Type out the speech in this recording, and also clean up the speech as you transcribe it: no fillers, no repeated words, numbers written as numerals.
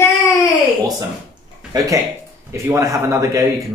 Yay! Awesome. Okay, if you want to have another go, you can.